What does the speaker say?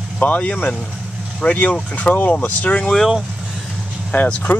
Volume and radio control on the steering wheel. Has cruise.